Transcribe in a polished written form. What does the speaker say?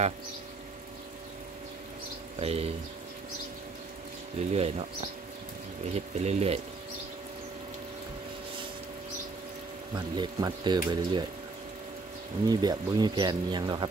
ไปเรื่อยๆ เนาะ ไปเฮ็ดไปเรื่อยๆ มัดเหล็กมัดเตอร์ไปเรื่อยๆ บ่มีแบบบ่มีแผนอิหยังดอกครับ